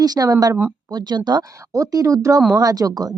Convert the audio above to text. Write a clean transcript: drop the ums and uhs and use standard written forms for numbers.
30 November পর্যন্ত অতিরুদ্র মহাযজ্ঞ।